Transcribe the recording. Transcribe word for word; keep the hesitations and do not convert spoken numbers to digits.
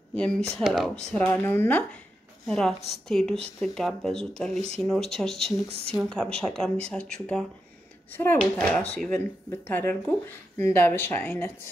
የሚሰራው ስራ ነው እና እራት ስትሄዱ፣ ስትጋበዙ፣ ጥሪ ሲኖር፣ church ንግስ ሲሆን ከአበሻ ቀሚሳችሁ ጋር፣ ስራ ቦታ ራሱ even ብታደርጉ እንደ አበሻ አይነት።